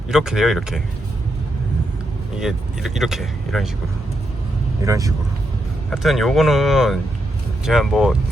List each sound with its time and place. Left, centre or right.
0.1 s speech: centre
2.4 s speech: centre
4.9 s speech: centre